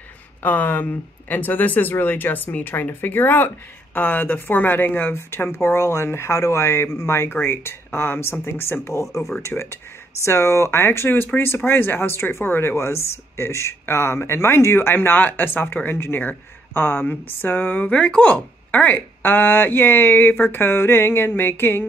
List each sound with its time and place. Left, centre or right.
0.4 s speech: left
5.1 s speech: left
17.8 s speech: centre